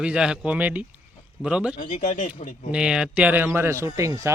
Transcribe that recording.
આવી જાય કોમેડી, બરોબર? ને અત્યારે અમારે શૂટિંગ.